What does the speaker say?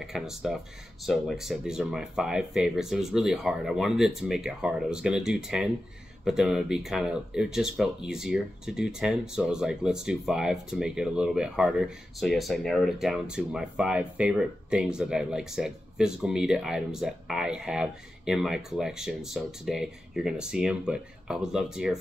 Kind of stuff. So like I said, these are my 5 favorites. It was really hard. I wanted it to make it hard. I was going to do 10, but then it would be kind of, it just felt easier to do 10. So I was like, let's do 5 to make it a little bit harder. So yes, I narrowed it down to my 5 favorite things that I, like said, physical media items that I have in my collection. So today you're going to see them, but I would love to hear